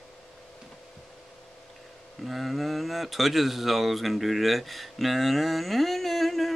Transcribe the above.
Na, na, na. Told you this is all I was gonna do today. Na, na, na, na, na.